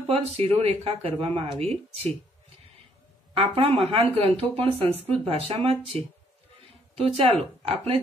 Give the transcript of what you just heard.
પર શિરોરેખા કરવામાં આવી છે. આપણા મહાન ગ્રંથો પણ સંસ્કૃત ભાષામાં જ છે. તો ચાલો આપણે.